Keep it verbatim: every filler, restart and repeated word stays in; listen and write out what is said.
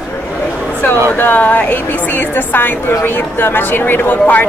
So the A P C is designed to read the machine readable part.